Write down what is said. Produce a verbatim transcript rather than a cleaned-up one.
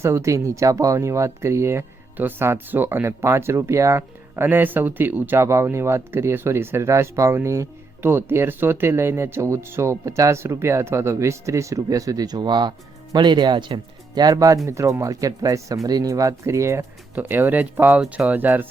સૌથી નીચા ભાવની વાત કરીએ તો સાતસો અને પાંચ રૂપિયા અને સૌથી ઊંચા ભાવની વાત કરીએ, સોરી, સરેરાશ ભાવની, તો તેરસોથી લઈને ચૌદસો પચાસ રૂપિયા અથવા તો વીસ ત્રીસ રૂપિયા સુધી જોવા મળી રહ્યા છે. ત્યારબાદ મિત્રો, માર્કેટ પ્રાઇસ સમરીની વાત કરીએ તો એવરેજ ભાવ છ હજાર.